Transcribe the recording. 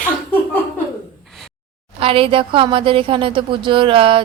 আর এই দেখো আমাদের এখানে তো পুজোর।